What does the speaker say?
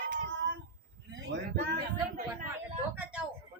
โอ้ยเป็น ตำรวจโจกเจ้า